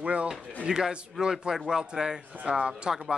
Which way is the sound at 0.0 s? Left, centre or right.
Right.